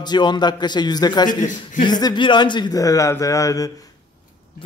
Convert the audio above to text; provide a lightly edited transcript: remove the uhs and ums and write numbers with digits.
10 dakika şey yüzde kaç? %1 anca gider herhalde yani.